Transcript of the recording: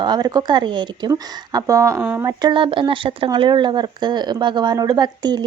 അവർക്കൊക്കെ അറിയായിരിക്കും. അപ്പോൾ മറ്റുള്ള നക്ഷത്രങ്ങളിലുള്ളവർക്ക് ഭഗവാനോട് ഭക്തിയില്ല.